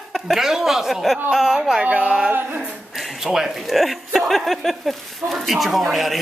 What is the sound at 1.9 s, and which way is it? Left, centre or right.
Speech, right.